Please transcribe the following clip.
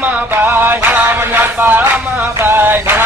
Baay Barama Ñas. Barama Baay.